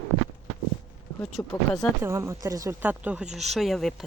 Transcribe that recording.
Хочу показати вам от результат того, що я виписала.